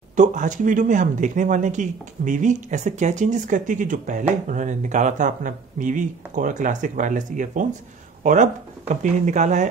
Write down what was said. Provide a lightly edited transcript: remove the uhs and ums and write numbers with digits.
तो आज की वीडियो में हम देखने वाले हैं कि मीवी ऐसे क्या चेंजेस करती है कि जो पहले उन्होंने निकाला था अपना Mivi Kora classic wireless earphones और अब कंपनी ने निकाला है।